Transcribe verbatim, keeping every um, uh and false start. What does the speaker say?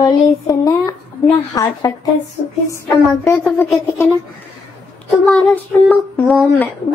से ना अपना हाथ रखता है उसके स्टमक पे, तो फिर कहते कि ना तुम्हारा स्टमक वार्म है।